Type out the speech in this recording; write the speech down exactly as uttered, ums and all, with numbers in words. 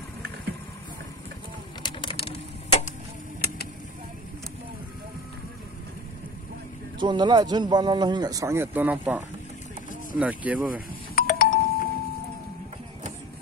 Chon na la chun ba la la hinga sang ye to na pa na ke bo.